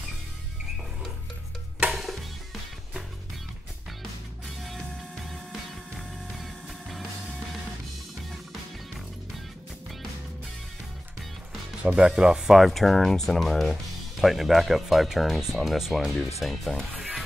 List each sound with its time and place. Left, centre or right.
1.9 s music: centre
5.5 s music: centre
11.8 s speech: right
12.5 s speech: centre